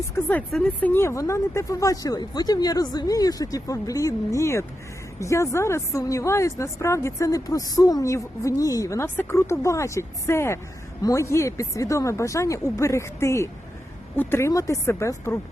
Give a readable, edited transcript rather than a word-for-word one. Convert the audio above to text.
Сказати, це не це, ні, вона не те побачила. І потім я розумію, що, типу, блін, ні. Я зараз сумніваюсь, насправді це не про сумнів в ній. Вона все круто бачить. Це моє підсвідоме бажання уберегти, утримати себе в